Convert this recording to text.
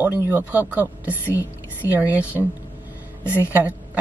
Holding you a pup cup to see your reaction. To see,